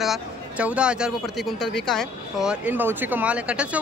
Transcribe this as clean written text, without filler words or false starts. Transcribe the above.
14,000 रुपये प्रति क्विंटल बिका है। और इन भाऊची का माल है, कटे से?